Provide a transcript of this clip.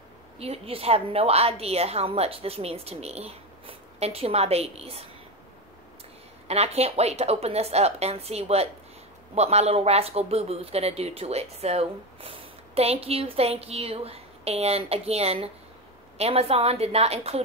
You just have no idea how much this means to me and to my babies. And I can't wait to open this up and see what my little rascal boo-boo's going to do to it. So, thank you, thank you. And again, Amazon did not include